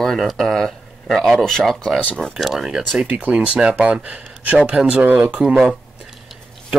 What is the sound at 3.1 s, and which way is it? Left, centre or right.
Speech, right.